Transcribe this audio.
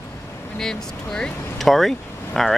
My name's Tori. Tori? All right.